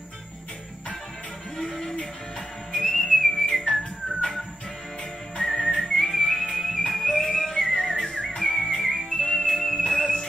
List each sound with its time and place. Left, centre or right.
1.6 s music: centre
2.7 s whistling: centre
5.6 s music: centre
5.9 s whistling: centre
6.4 s music: centre